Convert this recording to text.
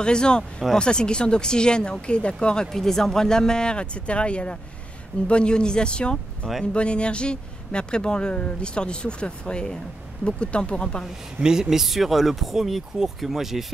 Raison. Ouais. Bon, ça c'est une question d'oxygène, ok, d'accord. Et puis les embruns de la mer, etc. Il y a une bonne ionisation, une bonne énergie. Mais après, bon, l'histoire du souffle, il faudrait beaucoup de temps pour en parler. Mais sur le premier cours que moi j'ai fait,